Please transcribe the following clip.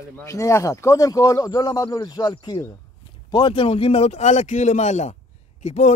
שנייה אחת. קודם כל, עוד לא למדנו לנסוע על קיר. פה אתם לומדים לעלות על הקיר למעלה. כי פה.